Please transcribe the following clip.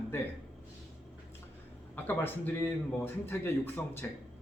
아까 말씀드린 뭐 생태계 육성책,